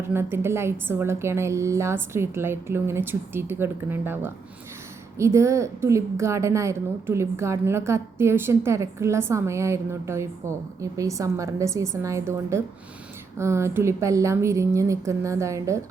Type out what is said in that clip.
ഒരെണ്ണത്തിന്റെ ലൈറ്റ്സുകളൊക്കെയാണ് എല്ലാ സ്ട്രീറ്റ് ലൈറ്റിലും ഇങ്ങനെ ചുറ്റിയിട്ട് കിടക്കുന്നുണ്ടാവുക. ഇത് തുലിപ് ഗാർഡൻ ആയിരുന്നു. തുലിപ് ഗാർഡനിലൊക്കെ അത്യാവശ്യം തിരക്കുള്ള സമയമായിരുന്നു കേട്ടോ. ഇപ്പോൾ ഈ സമ്മറിന്റെ സീസൺ ആയതുകൊണ്ട് തുലിപ്പെല്ലാം വിരിഞ്ഞ് നിൽക്കുന്നതായത്.